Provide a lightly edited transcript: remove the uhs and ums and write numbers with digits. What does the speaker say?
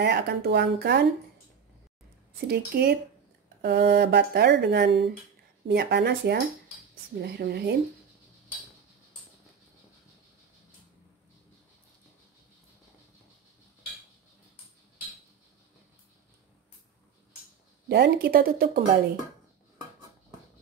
Saya akan tuangkan sedikit butter dengan minyak panas ya. Bismillahirrahmanirrahim. Dan kita tutup kembali.